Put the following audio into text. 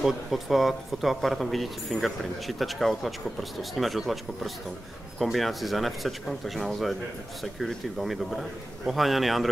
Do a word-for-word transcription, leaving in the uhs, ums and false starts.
Pod, pod fotoaparátom vidíte fingerprint, čítačka otlačkov prstov, snímač otlačkov prstov v kombinácii s N F C, takže naozaj security veľmi dobré. Poháňaný Android.